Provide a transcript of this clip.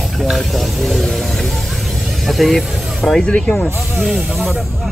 क्या चार्जेज वगैरह हैं। अच्छा ये प्राइस लिखे हुए हैं? नहीं, नंबर है।